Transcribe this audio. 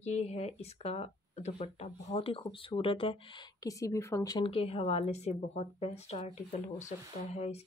ये है इसका दुपट्टा, बहुत ही खूबसूरत है। किसी भी फंक्शन के हवाले से बहुत बेस्ट आर्टिकल हो सकता है।